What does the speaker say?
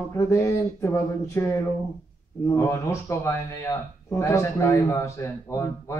Credente, vado in cielo. Non Olen uskovainen ja Sono pääsen tranquillo. Taivaaseen. Voin.